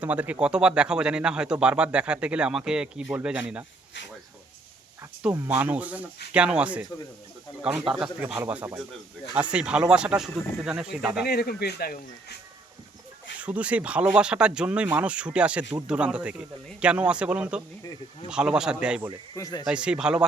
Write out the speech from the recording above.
তোমাদেরকে কতবার দেখাবো জানি না, হয়তো বারবার দেখাতে গেলে আমাকে কি বলবে জানি না। এত মানুষ কেন আসে? কারণ তার কাছ থেকে ভালোবাসা পায়, আর সেই ভালোবাসাটা শুধু দিতে জানে সেই দাদা। শুধু সেই ভালোবাসাটার জন্যই মানুষ ছুটে আসে দূর দূরান্ত থেকে। কেন আসে বলুন তো? ভালোবাসা দেয় বলে। তাই সেই ভালোবাসা।